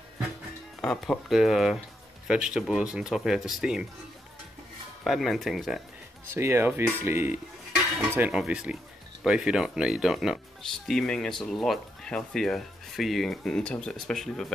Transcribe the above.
I pop the vegetables on top here to steam. Badman things that. So yeah, obviously, I'm saying obviously, but if you don't know, you don't know. Steaming is a lot healthier for you in terms of, especially for